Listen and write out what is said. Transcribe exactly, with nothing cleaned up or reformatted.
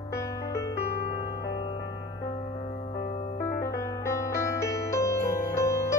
And